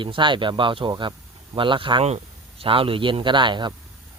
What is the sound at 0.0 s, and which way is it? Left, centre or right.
A man's voice, right.